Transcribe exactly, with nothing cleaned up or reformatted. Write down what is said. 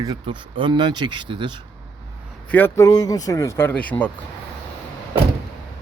Mevcuttur. Önden çekişlidir. Fiyatları uygun söylüyoruz kardeşim bak.